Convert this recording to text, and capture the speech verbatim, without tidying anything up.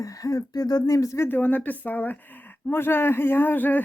Під одним з відео написала: може, я вже.